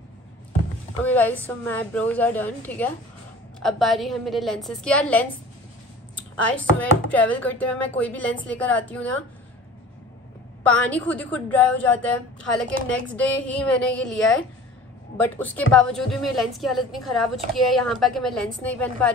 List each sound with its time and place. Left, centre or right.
1.0 s a woman's voice: centre
10.6 s a woman's voice: centre